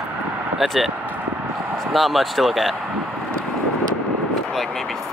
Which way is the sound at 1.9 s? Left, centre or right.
Centre.